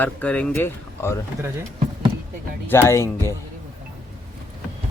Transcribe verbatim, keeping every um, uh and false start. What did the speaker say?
Park करेंगे और जाएंगे.